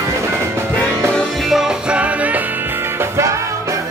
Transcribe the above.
Big wheel keep on turning, round.